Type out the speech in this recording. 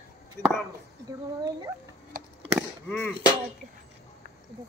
ଏଇଟା କଣ କହିଲୁ? ଏଇଟା।